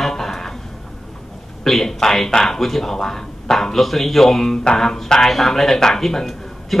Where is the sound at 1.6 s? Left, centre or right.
Centre.